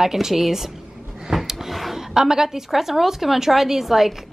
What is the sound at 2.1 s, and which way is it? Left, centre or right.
A woman's voice, centre.